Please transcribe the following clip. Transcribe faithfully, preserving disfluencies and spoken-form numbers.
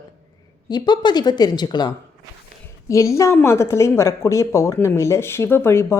இப்போ பதிவை தெரிஞ்சுக்கலாம். எல்லா மாதத்துலேயும் வரக்கூடிய பௌர்ணமியில் சிவ வழிபாடு.